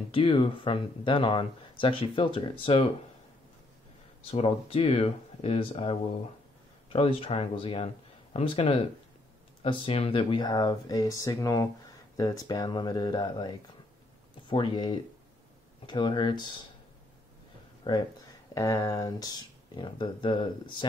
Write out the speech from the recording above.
Do from then on is actually filter it. So what I'll do is I will draw these triangles again. I'm just going to assume that we have a signal that's band limited at like 48 kilohertz, right? And you know, the